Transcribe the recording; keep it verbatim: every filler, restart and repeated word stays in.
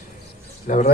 La verdad.